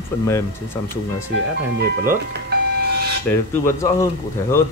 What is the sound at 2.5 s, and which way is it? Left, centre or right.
Vehicle, right.